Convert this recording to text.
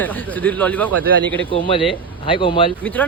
Sudhir lollipop खातोय आणि इकडे कोमल आहे. हाय कोमल. मित्रांनो.